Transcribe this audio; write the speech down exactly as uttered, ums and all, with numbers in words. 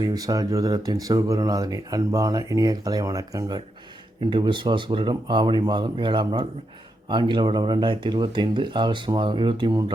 Visa ஜோதிடத்தின் சிவகுருநாதனின் அன்பான இனிய கலை வணக்கங்கள். இன்று விஸ்வாஸ் வருடம் ஆவணி மாதம் ஏழாம் நாள், ஆங்கில வருடம் ரெண்டாயிரத்தி இருபத்தைந்து ஆகஸ்ட் மாதம் இருபத்தி மூன்றாம்.